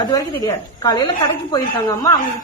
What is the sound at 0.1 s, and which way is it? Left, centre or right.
A woman's voice, centre.